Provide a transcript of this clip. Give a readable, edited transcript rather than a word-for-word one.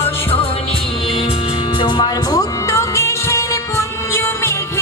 শনি তোমার মুক্ত কেশের পুঞ্জ।